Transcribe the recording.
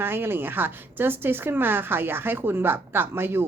อะไรอย่างเงี้ยค่ะ justice ขึ้นมาค่ะ อยากให้คุณแบบกลับมาอยู่